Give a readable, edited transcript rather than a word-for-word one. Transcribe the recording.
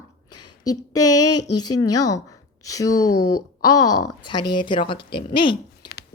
이때의 it은요, 주어 자리에 들어가기 때문에.